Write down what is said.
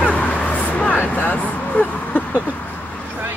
Smart ass.